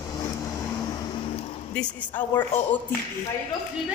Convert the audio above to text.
This is our OOTD.